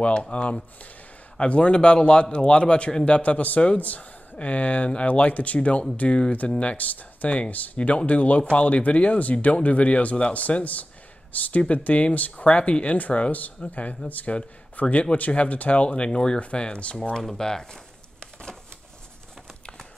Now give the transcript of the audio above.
Well. I've learned about a lot about your in-depth episodes, and I like that you don't do the next things. You don't do low-quality videos. You don't do videos without sense. Stupid themes, crappy intros. Okay, that's good. Forget what you have to tell and ignore your fans. More on the back.